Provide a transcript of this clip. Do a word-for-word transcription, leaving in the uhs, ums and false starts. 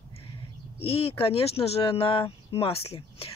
И, конечно же, на масле.